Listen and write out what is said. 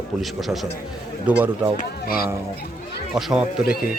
Police প্রশাসন। ডুবারুটাও অসমাপ্ত রেখে।